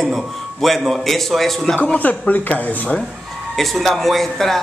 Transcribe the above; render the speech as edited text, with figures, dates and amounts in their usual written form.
Bueno, eso es una... ¿Y cómo se explica eso, eh? Es una muestra.